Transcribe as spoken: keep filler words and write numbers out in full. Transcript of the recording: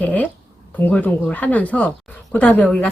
이렇게 동글동글 하면서 그 다음에 여기가.